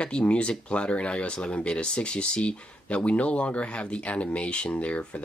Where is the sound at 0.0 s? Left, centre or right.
Left.